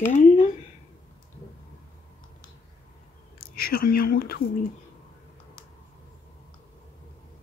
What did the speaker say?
J'ai remis en route, oui.